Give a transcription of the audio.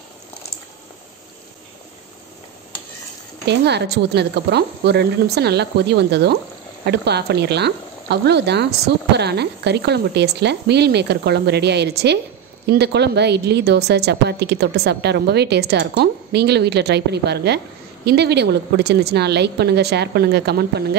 தேங்காய் அரைச்சி ஊற்றுனதுக்கப்புறம் ஒரு 2 நிமிஷம் நல்லா கொதி வந்ததும் அடுப்பை ஆஃப் பண்ணிடலாம். அவ்வளோதான், சூப்பரான கறிக்குழம்பு டேஸ்ட்டில் மீல் மேக்கர் குழம்பு ரெடி ஆயிருச்சு. இந்த குழம்பை இட்லி, தோசை, சப்பாத்திக்கு தொட்டு சாப்பிட்டா ரொம்பவே டேஸ்ட்டாக இருக்கும். நீங்களும் வீட்டில் ட்ரை பண்ணி பாருங்கள். இந்த வீடியோ உங்களுக்கு பிடிச்சிருந்துச்சுன்னா லைக் பண்ணுங்கள், ஷேர் பண்ணுங்கள், கமெண்ட் பண்ணுங்கள்.